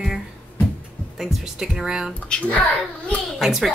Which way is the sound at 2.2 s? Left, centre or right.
Left.